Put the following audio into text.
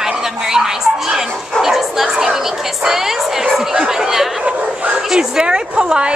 Hi to them very nicely, and he just loves giving me kisses and sitting on my lap. He's very polite.